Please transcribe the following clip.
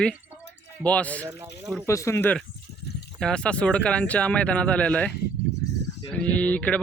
Boss उर्फ सुंदर या सासवडकरांच्या मैदानात आलेला आहे आणि इकडे.